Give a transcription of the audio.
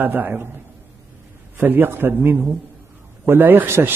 هذا عرضي، فليقتد منه ولا يخشى.